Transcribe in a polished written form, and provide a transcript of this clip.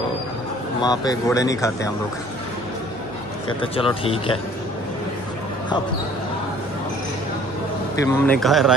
वहाँ पे घोड़े नहीं खाते हम लोग। कहते चलो ठीक है। अब फिर हमने कहा।